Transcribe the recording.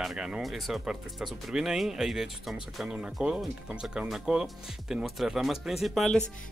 Larga, ¿no? Esa parte está súper bien ahí. Ahí de hecho estamos sacando un acodo, intentamos sacar un acodo. Tenemos tres ramas principales.